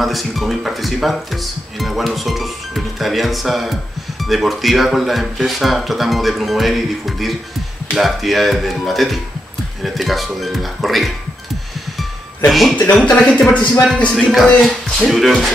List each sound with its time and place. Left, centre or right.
0.0 s speech: centre
12.4 s speech: centre
12.7 s speech: centre
13.2 s speech: centre
13.5 s speech: centre
14.1 s speech: centre
15.0 s speech: centre